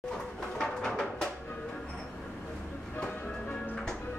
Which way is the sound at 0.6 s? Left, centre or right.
Centre.